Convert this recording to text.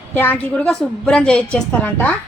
ట్యాంకీ కూడా శుభ్రం చేయించేస్తారంట.